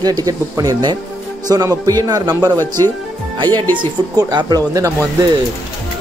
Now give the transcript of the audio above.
Ticket book பண்ணியிருந்தேன். So நம்ம PNR நம்பரை வச்சு IRCTC food court ஆப்பில் வந்து நம்ம வந்து